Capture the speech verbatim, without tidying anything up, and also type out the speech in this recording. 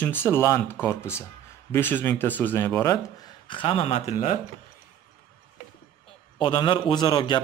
Uchinchisi Land korpusi. besh yuz mingta so'zdan iborat. Hamma matnlar odamlar o'zaro gap.